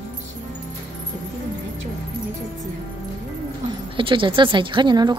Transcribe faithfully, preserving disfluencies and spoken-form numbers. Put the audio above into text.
Hay cho cho xài khá nhiều nó.